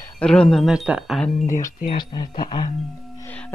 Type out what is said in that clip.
Rununarta an dirtiarnarta an.